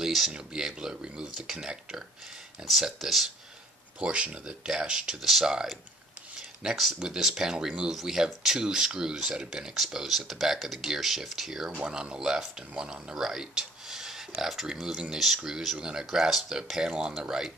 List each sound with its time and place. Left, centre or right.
0.0 s a sound: centre
0.3 s speech: centre
4.0 s speech: right
4.5 s speech: centre
5.2 s speech: centre
7.9 s speech: centre